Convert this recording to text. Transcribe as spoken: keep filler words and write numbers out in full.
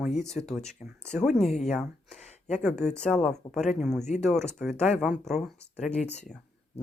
Мої цвіточки. Сьогодні я, як і обіцяла в попередньому відео, розповідаю вам про стреліцію.